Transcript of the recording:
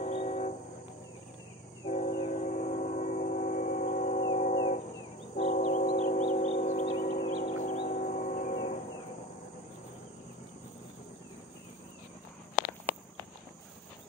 (no speech)